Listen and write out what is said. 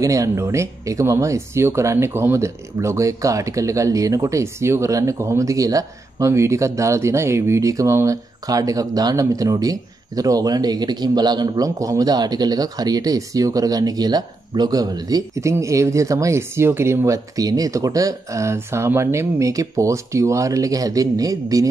යන්න ඕනේ. ඒක මම SEO කරන්නේ කොහොමද, බ්ලොග් එක ආටිකල් එකක් ලියනකොට SEO කරගන්නේ කොහොමද කියලා මම වීඩියෝ එකක් දාලා තියෙනවා. ඒ වීඩියෝ එක මම කාඩ් එකක් දාන්නම් මෙතන උඩින්. එතකොට ඕගොල්ලන්ට ඒකට ගිහින් බලා ගන්න පුළුවන් කොහොමද ආටිකල් එකක් හරියට SEO කරගන්නේ කියලා බ්ලොගර් වලදී. ඉතින් ඒ විදිහ තමයි SEO කිරීම පැත්ත තියෙන්නේ. එතකොට සාමාන්‍යයෙන් මේකේ පෝස්ට් URL එක හැදෙන්නේ දිනේ.